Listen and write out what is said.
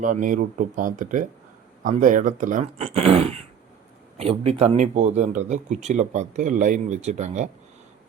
நீர் விட்டு பார்த்துட்டு அந்த இடத்துல எப்படி தண்ணி போகுதுன்றதை குச்சியில் பார்த்து லைன் வச்சுட்டாங்க.